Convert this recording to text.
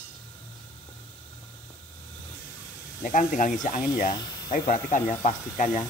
Ini kan tinggal ngisi angin ya, tapi perhatikan ya, pastikan ya.